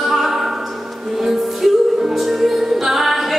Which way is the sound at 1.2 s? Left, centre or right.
Centre.